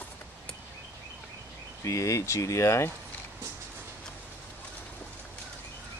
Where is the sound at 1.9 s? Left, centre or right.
Left.